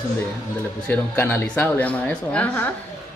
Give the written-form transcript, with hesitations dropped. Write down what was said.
Donde le pusieron canalizado, le llaman eso, ¿no? Ajá.